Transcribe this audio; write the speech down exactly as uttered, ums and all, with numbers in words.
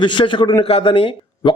విశ్లేషకుడిని కాదని.